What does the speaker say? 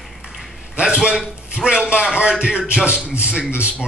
That's what thrilled my heart to hear Justin sing this morning.